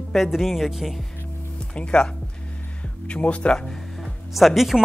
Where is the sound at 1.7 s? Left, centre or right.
Left.